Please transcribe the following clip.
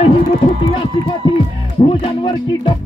नहीं वो छोटी आसिफा थी, वो जानवर की।